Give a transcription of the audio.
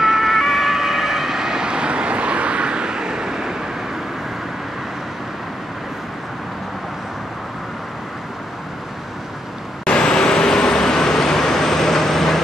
(no speech)